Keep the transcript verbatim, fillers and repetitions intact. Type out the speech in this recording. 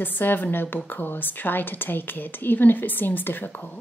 To serve a noble cause, try to take it, even if it seems difficult.